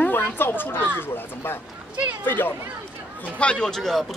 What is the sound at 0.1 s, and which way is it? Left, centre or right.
Speech, left.